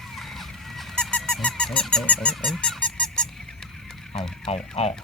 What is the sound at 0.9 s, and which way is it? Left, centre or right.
Squeak, centre.